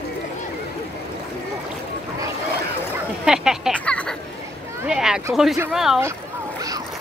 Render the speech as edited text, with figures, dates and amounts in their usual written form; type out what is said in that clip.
Yeah, close your mouth.